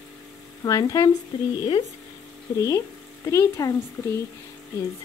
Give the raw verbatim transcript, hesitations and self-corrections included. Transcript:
one times three is three. three times three is